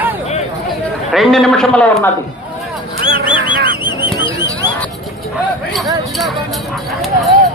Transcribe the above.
2 నిమిషముల ఉన్నది.